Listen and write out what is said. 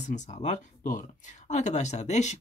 Sağlar. Doğru. Arkadaşlar D.